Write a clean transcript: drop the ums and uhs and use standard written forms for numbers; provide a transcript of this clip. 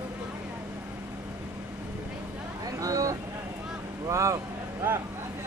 Wow.